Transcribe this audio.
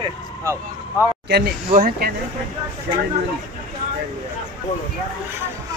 आओ। क्या नहीं वो है, क्या नहीं।